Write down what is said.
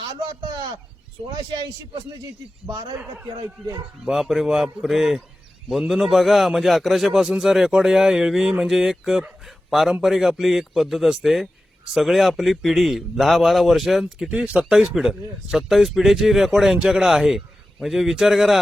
आलो आता 1680 पासून जी ती 12वी का 13वी पिढी आहे. बापरे बापरे, बंधून बघा, म्हणजे 1100 पासूनचा रेकॉर्ड या येळवी. म्हणजे एक पारंपरिक आपली एक पद्धत असते. सगळे आपली पिढी 10-12 वर्ष, किती 27 पिढ, 27 पिढीची रेकॉर्ड यांच्याकडे आहे. म्हणजे विचार करा.